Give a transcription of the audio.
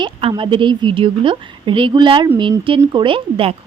আমাদের এই ভিডিওগুলো রেগুলার মেনটেন করে দেখো।